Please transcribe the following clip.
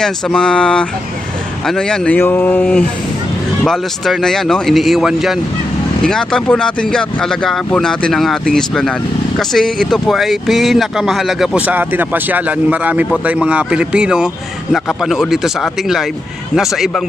Yan sa mga ano yan, yung baluster na yan, no, iniiwan dyan. Ingatan po natin gat, alagaan po natin ang ating esplanade. Kasi ito po ay pinakamahalaga po sa atin na pasyalan. Marami po tayong mga Pilipino nakapanood dito sa ating live nasa ibang